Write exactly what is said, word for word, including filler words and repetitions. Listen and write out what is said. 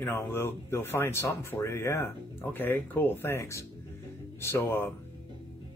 You know, they'll, they'll find something for you. Yeah. Okay, cool. Thanks. So, uh,